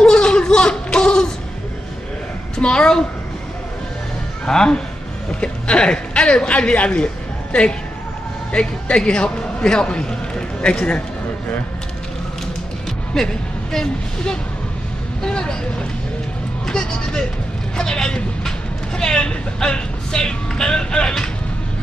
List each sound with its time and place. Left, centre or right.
0.0 s a sound: centre
2.6 s speech: left
4.5 s speech: centre
8.5 s speech: left
13.1 s speech: centre
16.6 s a man's voice: centre